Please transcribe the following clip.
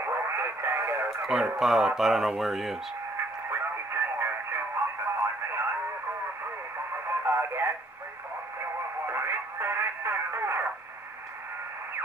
Quite a pile up. I don't know where he is. Again?